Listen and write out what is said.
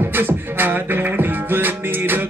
I don't even need a